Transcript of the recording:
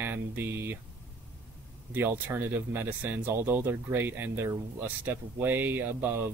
the alternative medicines, although they're great and they're a step way above.